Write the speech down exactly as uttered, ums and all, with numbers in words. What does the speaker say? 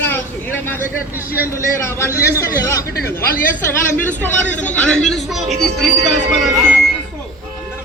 ఈడ మా దగ్గర క్రిస్టియన్లు లేరా? వాళ్ళు చేస్తారు కదా, వాళ్ళు చేస్తారు. వాళ్ళని పిలుచుకో, వాళ్ళని పిలుచుకో. ఇది స్ట్రీట్ గాస్పల్. పిలుచుకో.